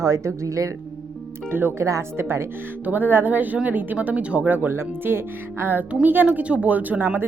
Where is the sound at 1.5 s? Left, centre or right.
Right.